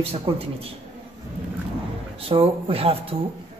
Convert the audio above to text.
Gives a continuity. So we have to